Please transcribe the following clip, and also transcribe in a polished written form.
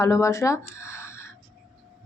ভালোবাসা।